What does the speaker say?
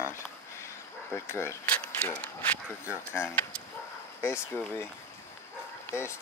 But good, good. Good girl, Connie. Hey, Scooby. Hey,